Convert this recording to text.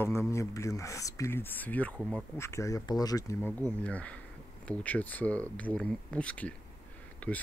Главное мне, блин, спилить сверху макушки, а я положить не могу. У меня, получается, двор узкий. То есть